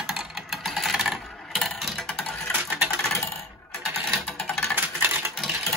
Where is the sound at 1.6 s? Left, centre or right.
Centre.